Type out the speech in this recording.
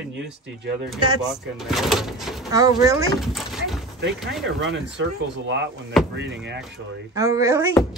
Getting used to each other. Buck in there. Oh, really? They kind of run in circles a lot when they're breeding, actually. Oh, really?